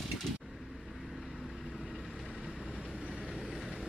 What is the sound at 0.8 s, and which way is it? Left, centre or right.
Vehicle, centre.